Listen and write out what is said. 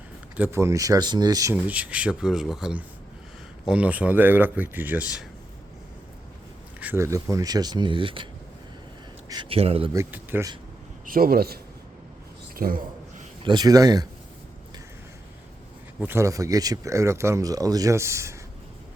Deponun içerisindeyiz şimdi, çıkış yapıyoruz bakalım. Ondan sonra da evrak bekleyeceğiz. Şöyle deponun içerisindeydik. Şu kenarda beklettiler. Всё, брат. Tamam. До свидания. Bu tarafa geçip evraklarımızı alacağız.